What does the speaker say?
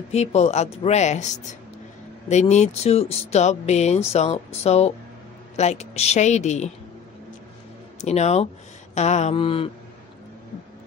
People at rest. They need to stop being so like shady.